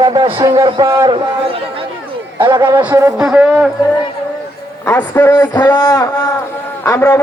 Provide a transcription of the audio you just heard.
সিঙ্গারপাড় এলাকাবাসীর উদ্যোগে আজকের এই খেলা আমরা।